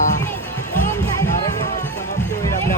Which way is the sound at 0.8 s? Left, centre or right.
Centre.